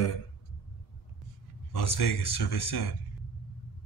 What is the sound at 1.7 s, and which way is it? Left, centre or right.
Speech, left.